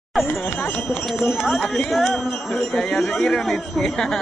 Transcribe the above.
Ja, že ironicky.